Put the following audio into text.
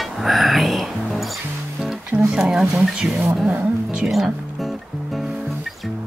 妈耶，这个小妖精绝了，绝了！